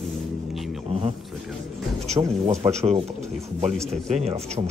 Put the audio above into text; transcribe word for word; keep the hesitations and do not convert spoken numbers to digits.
Не имел Угу. соперника. В чем у вас большой опыт и футболиста, и тренера? В чем